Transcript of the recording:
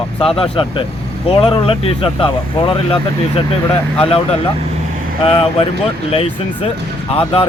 സാധാ shirt, കോളറുള്ള T shirt ആവാം. കോളറില്ലാത്ത T shirt ഇവിടെ അലൗഡ് അല്ല. വരുമ്പോൾ ലൈസൻസ്, ആധാർ.